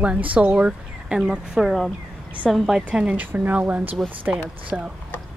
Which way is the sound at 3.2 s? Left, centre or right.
Right.